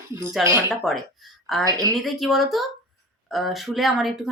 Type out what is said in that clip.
2-4 ঘন্টা পরে। আর এমনিতেই কি বলতো, শুলে আমার একটুখানি।